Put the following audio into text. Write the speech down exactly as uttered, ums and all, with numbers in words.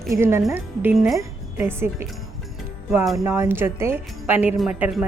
ಇದು ನನ್ನ dinner recipe. Wow, ನಾನ್ ಜೊತೆ ಪನ್ನೀರ್ ಮಟರ್.